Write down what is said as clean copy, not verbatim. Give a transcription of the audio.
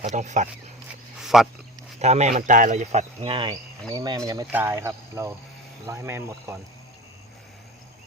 เราต้องฝัด ฝัด ถ้าแม่มันตายเราจะฝัดง่าย อันนี้แม่มันยังไม่ตายครับ เราให้แม่หมดก่อน